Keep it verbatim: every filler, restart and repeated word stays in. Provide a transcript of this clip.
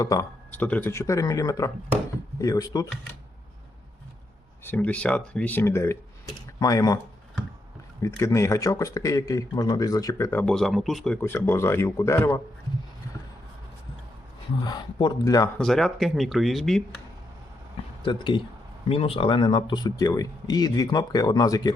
Висота сто тридцять чотири міліметри. І ось тут сімдесят вісім і дев'ять. Маємо відкидний гачок ось такий, який можна десь зачепити або за мотузку якусь, або за гілку дерева. Порт для зарядки, micro U S B. Це такий мінус, але не надто суттєвий. І дві кнопки, одна з яких